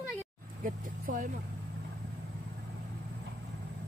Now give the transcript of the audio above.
Gecek soal mah.